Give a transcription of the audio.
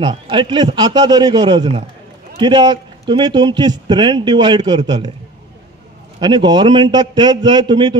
ना, एटलिस्ट आतां तरी गरज ना. कित्याक तुमी तुमची स्ट्रेंथ डिवायड करतले आनी गव्हर्मेंटाक तेच जाय. तुमी.